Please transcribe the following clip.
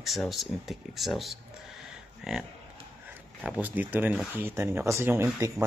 Exhaust, intake exhaust. Ayan. Tapos dito rin makikita ninyo kasi yung intake.